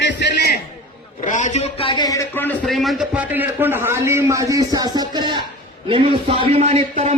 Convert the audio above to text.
ಸೇರ್ಲಿ. ರಾಜು ಕಾಗೆ ಹಿಡ್ಕೊಂಡು, ಶ್ರೀಮಂತ ಪಾಟೀಲ್ ಹಿಡ್ಕೊಂಡು, ಹಾಲಿ ಮಾಜಿ ಶಾಸಕರ, ನಿಮಗೆ ಸ್ವಾಭಿಮಾನಿ ಇತ್ತರ.